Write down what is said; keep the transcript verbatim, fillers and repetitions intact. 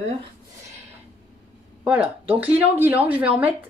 Voilà, donc l'ylang ylang, je vais en mettre.